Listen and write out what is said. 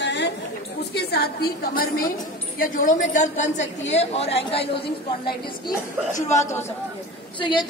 है, उसके साथ भी कमर में या जोड़ों में दर्द बन सकती है और एंकाइलोजिंग स्पॉन्डिलाइटिस की शुरुआत हो सकती है। सो ये।